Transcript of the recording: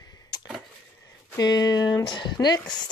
And next,